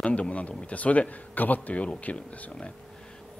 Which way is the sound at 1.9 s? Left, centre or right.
Left.